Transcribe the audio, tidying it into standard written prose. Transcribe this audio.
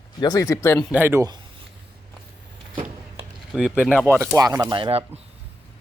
เดี๋ยว40เซนเดี๋ยวให้ดู40เซนนะครับว่าจะกว้างขนาดไหนนะครับ